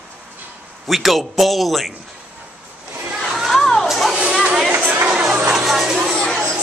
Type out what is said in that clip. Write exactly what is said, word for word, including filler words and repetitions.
We go bowling. Oh,